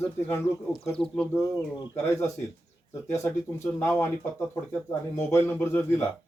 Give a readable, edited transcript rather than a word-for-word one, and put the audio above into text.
जर ते गांडूळ खत उपलब्ध करायचं असेल तर त्यासाठी तुमचं नाव आणि पत्ता थोडक्यात आणि मोबाईल नंबर जर दिला.